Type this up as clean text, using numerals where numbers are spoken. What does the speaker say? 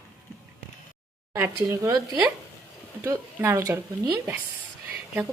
দারচিনি গুঁড়ো দিয়ে একটু নাড়ুচাড়ু করে নিয়ে ব্যাস। দেখো।